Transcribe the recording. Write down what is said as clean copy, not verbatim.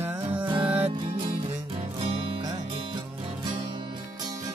Adiném.